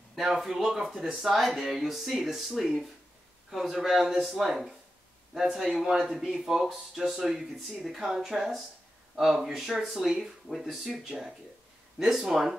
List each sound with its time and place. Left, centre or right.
0.1 s speech: centre